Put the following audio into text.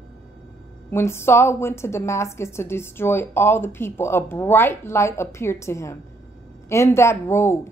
When Saul went to Damascus to destroy all the people, a bright light appeared to him in that road.